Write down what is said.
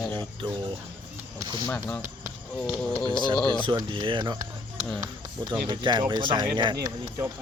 ใหญ่โต ขอบคุณมากน้อง โอ้ เป็นสัดเป็นส่วนดีเนาะ เออ บ่ต้องไปจ้างไปสร้างยาก นี่มันสิจบ